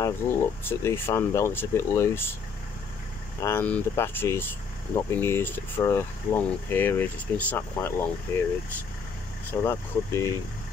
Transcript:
I've looked at the fan belt, it's a bit loose, and the battery's not been used for a long period. It's been sat quite long periods, so that could be